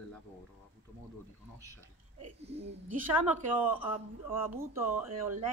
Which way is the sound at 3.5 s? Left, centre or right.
Centre.